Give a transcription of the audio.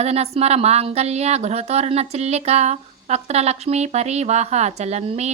వదనస్మర మాంగళ్య గృహతోరణ చిల్లిక వక్త్రలక్ష్మీ పరివాహ చలన్మే.